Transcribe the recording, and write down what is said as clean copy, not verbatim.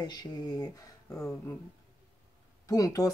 Și punctul.